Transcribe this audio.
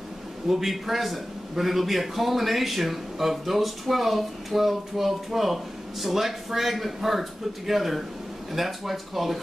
will be present, but it'll be a culmination of those 12, 12, 12, 12 select fragment parts put together, and that's why it's called a